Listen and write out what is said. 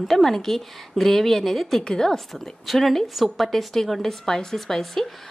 మనకి గ్రేవీ అనేది థిక్గా వస్తుంది. చూడండి, సూపర్ టేస్టీగా ఉండే స్పైసీ స్పైసీ.